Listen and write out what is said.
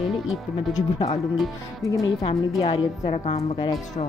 ले, ईद पे मैं तुझे बुला लूँगी, क्योंकि मेरी फैमिली भी आ रही है तो ज़रा काम वगैरह एक्स्ट्रा।